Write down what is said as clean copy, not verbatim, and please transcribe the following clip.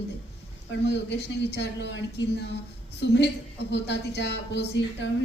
दे. पण मग योगेशने विचारलं, आणखीन सुमेध होता तिच्या अपोजिट.